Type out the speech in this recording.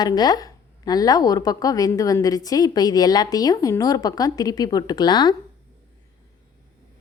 பாருங்க, நல்லா ஒரு பக்கம் வெந்து வந்துருச்சு. இப்போ இது எல்லாத்தையும் இன்னொரு பக்கம் திருப்பி போட்டுக்கலாம்.